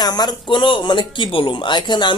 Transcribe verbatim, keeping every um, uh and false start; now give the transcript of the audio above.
আমার কোনো মানে কি বলুম এখানে।